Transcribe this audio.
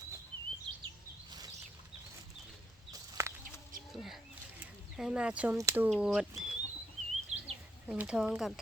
ให้มาชมตูด หงทองกับ